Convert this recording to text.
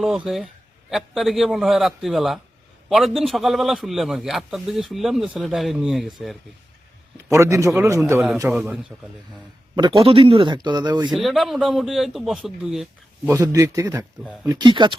ওকে 1 তারিখে মনে হয় রাত্রিবেলা, পরের দিন সকালবেলা শুনলাম আর কি, 8টার দিকে শুনলাম যে ছেলেটাকে নিয়ে গেছে আর কি। পরের দিন সকালে শুনতে পারলেন? সকালবেলা। পরের দিন সকালে, হ্যাঁ। মানে কতদিন ধরে থাকতো দাদা ওইখানে? ছেলেটা মোটামুটি এই তো বছর দুয়েক। বছর দুয়েক থেকে থাকতো। মানে কি কাজ?